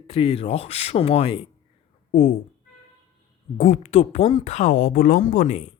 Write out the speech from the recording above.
রহস্যময় ও গুপ্তপন্থা অবলম্বনে।